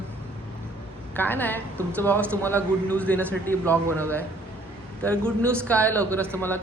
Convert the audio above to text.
काय नाही, तुमचं भावाच तुम्हाला गुड न्यूज देण्यासाठी ब्लॉग बनवला आहे. तर गुड न्यूज काय, लवकरच तुम्हाला.